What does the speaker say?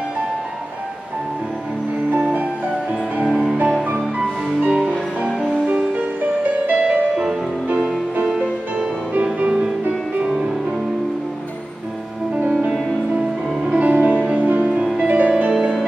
(no speech)